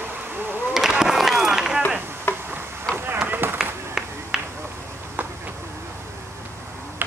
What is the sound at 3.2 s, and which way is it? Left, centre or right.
Run, right.